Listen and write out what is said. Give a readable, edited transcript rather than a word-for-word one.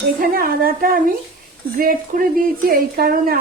এখানে আদাটা আমি গ্রেট করে দিয়েছি এই কারণে।